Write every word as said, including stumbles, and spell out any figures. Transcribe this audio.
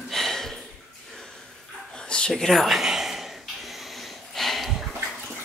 Let's check it out.